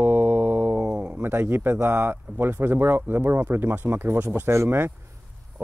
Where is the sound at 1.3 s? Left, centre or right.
Right.